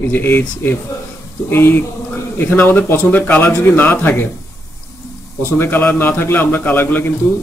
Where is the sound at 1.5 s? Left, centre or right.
Left.